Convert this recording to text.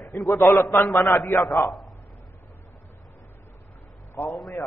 इनको दौलतमंद बना दिया था। कौम।